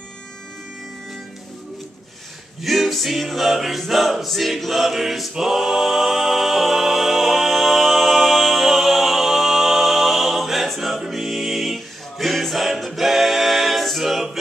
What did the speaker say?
You've seen lovers love, sick lovers fall. That's not for me, 'cause I'm the best of.